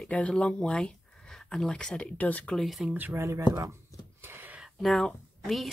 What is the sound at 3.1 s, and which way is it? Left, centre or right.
Speech, right.